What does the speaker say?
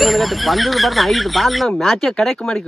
ಬಂದದ್ ಬರ್ದ 5 ಬಾಲ್ ನಾವ್ ಮ್ಯಾಚೇ ಕಡೆಕ್ ಮಾಡಿ.